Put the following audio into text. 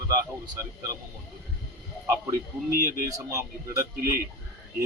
ஒரு சரித்திரமும் உண்டு. அப்படி புண்ணிய தேசமாம் இவ்விடத்திலே.